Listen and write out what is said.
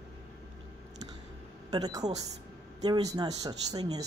But of course, there is no such thing as